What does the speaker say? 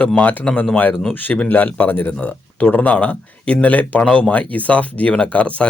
മാറ്റണമെന്നുമായിരുന്നു ഷിബിൻലാൽ പറഞ്ഞിരുന്നത്. തുടർന്നാണ് ഇന്നലെ പണവുമായി ഇസാഫ് ജീവനക്കാർ.